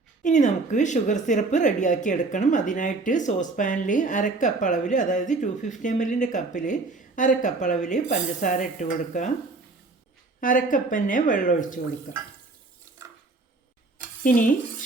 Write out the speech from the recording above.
ഇനി നമുക്ക് sugar syrup റെഡിയാക്കി എടുക്കണം. അതിനായിട്ട് സോസ് പാനിൽ അരക്കപ്പ് അളവിൽ, അതായത് 250 ml കപ്പിൽ അരക്കപ്പ് അളവിൽ പഞ്ചസാര ഇട്ട് കൊടുക്കുക. അരക്കപ്പ് തന്നെ വെള്ളം ഒഴിച്ച് കൊടുക്കുക. ഇനി